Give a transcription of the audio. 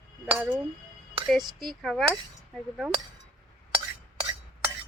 দারুণ টেস্টি খাবার একদম।